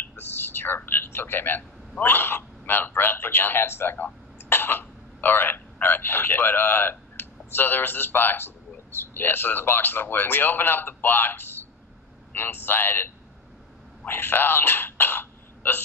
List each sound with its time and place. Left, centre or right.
0.0 s a man's voice: left